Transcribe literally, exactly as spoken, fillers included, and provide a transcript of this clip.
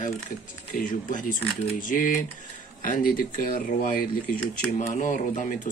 عاود كيجيو بوحديتهم d'origine. عندي ديك الروايد اللي كيجيو Shimano rodamento.